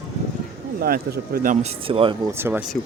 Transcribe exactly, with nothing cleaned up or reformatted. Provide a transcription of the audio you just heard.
Ну, давайте вже пройдемося цілою вулицею Лесі.